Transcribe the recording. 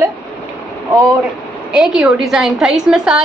और एक ही और डिजाइन था इसमें।